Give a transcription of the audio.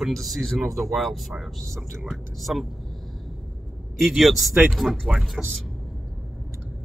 The season of the wildfires, something like this. Some idiot statement like this.